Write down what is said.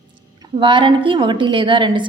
వారానికి 1 లేదా 2.